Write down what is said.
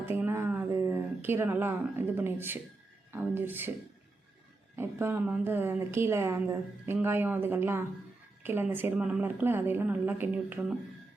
பார்த்திங்கன்னா அது கீரை நல்லா இது பண்ணிடுச்சு, அவிஞ்சிருச்சு. இப்போ நம்ம வந்து அந்த கீழே அந்த வெங்காயம் அதுகெல்லாம் கீழே அந்த சேர்மானம்லாம் இருக்குல்ல, அதையெல்லாம் நல்லா கிண்டி விட்டுறணும்.